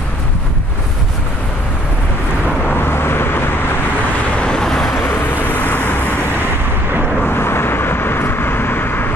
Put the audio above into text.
(no speech)